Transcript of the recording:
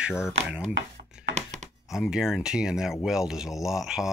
Sharp, and I'm guaranteeing that weld is a lot hotter.